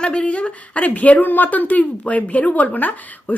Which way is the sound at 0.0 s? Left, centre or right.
Left.